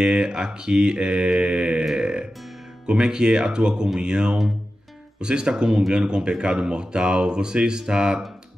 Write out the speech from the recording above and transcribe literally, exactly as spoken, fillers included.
É aqui, é... como é que é a tua comunhão? Você está comungando com o pecado mortal? Você está